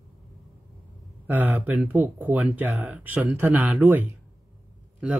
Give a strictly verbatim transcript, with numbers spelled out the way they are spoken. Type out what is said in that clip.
เป็นผู้ควรจะสนทนาด้วย แล้ว